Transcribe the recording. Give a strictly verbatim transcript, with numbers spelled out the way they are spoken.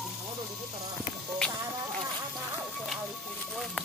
Sarasaan, Aa, ukur alis hungkul.